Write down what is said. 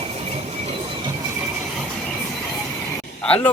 હાલો.